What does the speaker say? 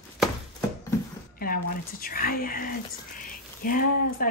And I wanted to try it. Yes, I